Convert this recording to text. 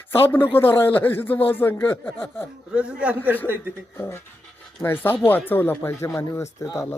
साप नको धरायला हिजोबा संघ. रोजच काम करताय ते. नाही, साप वाचवला पाहिजे, मान्य व्यवस्थेत आला.